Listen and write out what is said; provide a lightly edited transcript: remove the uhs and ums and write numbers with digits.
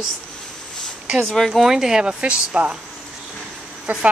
Because we're going to have a fish spa for